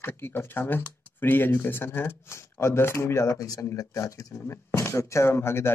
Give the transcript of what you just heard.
तक की कक्षा में फ्री एजुकेशन है और 10 में भी ज़्यादा पैसा नहीं लगता आज के समय में। सुरक्षा एवं भागीदारी।